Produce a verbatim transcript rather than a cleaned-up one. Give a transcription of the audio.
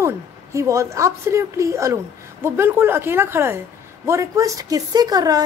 He was absolutely alone. वो बिल्कुल अकेला खड़ा है। वो रिक्वेस्ट किससे कर रहा है?